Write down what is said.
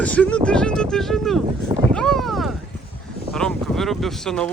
Дожену, дожену, дожену. Давай. Ромка виробив все на.